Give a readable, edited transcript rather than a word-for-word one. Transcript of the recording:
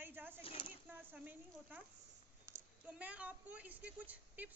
जा सकेगी, इतना समय नहीं होता। तो मैं आपको इसके कुछ टिप्स।